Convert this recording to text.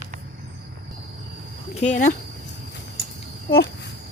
โอเคนะ โอ้